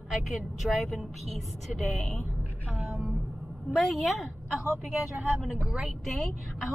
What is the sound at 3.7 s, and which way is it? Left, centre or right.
Speech, centre.